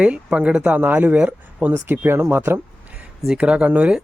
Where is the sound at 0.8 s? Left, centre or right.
Right.